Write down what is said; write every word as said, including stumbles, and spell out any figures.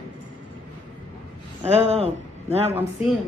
Oh, now I'm seeing.